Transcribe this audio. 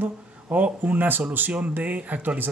O una solución de actualización.